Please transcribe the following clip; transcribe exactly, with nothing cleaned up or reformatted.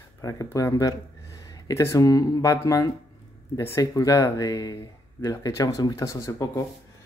Para que puedan ver. Este es un Batman de seis pulgadas de, de los que echamos un vistazo hace poco.